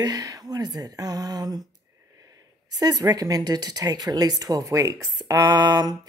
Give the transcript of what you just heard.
What is it? It says recommended to take for at least 12 weeks.